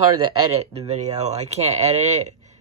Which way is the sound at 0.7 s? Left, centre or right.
Right.